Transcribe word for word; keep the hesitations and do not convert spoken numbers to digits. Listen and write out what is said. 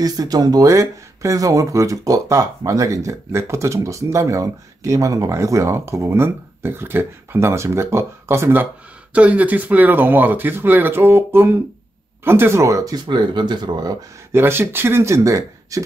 있을 정도의 편의성을 보여줄 거다. 만약에 이제 렉포트 정도 쓴다면, 게임하는 거 말고요. 그 부분은 네, 그렇게 판단하시면 될 것 같습니다. 자, 이제 디스플레이로 넘어와서 디스플레이가 조금 변태스러워요. 디스플레이도 변태스러워요. 얘가 십칠 인치인데